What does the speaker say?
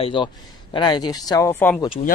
Rồi. Cái này thì theo form của chú Nhất.